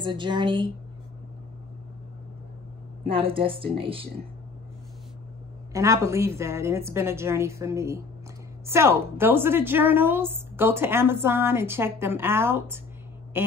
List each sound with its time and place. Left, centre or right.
0.0 s a woman's voice: centre
3.1 s speech: centre
5.7 s a woman's voice: centre